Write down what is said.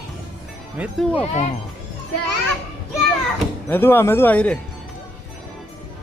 மெதுவா போகணும். மெதுவா மெதுவா இரு.